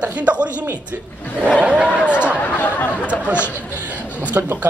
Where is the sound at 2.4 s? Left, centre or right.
Left.